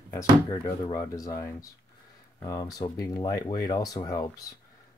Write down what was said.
as compared to other rod designs. So being lightweight also helps.